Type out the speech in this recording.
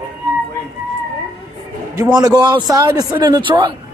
You want to go outside to sit in the truck?